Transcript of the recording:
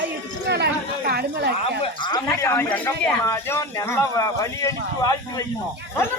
ஆம்பளையா எங்க போனாலும் நல்லா வழி அனுப்பி வாழ்த்தி வைக்கணும்.